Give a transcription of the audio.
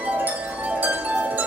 (no speech)